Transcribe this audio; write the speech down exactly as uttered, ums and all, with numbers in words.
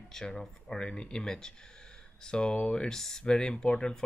Picture of or any image. So it's very important for.